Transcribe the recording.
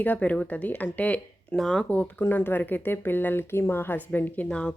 పెరుగుతుంది. అంటే నాకు ఓపికన్నంత వరకు అయితే పిల్లలకి, మా హస్బెండ్కి, నాకు.